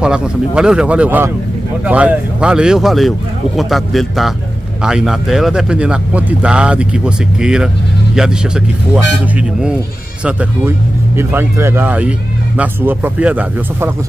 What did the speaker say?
Falar com nosso amigo. Valeu, Gé, valeu, valeu, valeu. O contato dele tá aí na tela, dependendo da quantidade que você queira e a distância que for aqui do Girimum, Santa Cruz, ele vai entregar aí na sua propriedade. Eu só falar com